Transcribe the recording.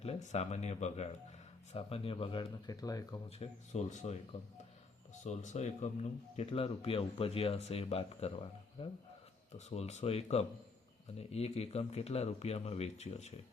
એટલે સામાન્ય બગાડ. સામાન્ય બગાડના કેટલા એકમો છે? 1600 એકમ. તો 1600 એકમનું કેટલા રૂપિયા ઉપજ્યા હશે એ બાદ કરવાના, બરાબર? તો 1600 એકમ અને એક એકમ કેટલા રૂપિયામાં વેચ્યો છે?